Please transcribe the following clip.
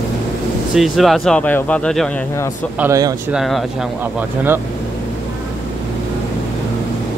1148号白油发车前往沿线上2的17302前往阿发圈的。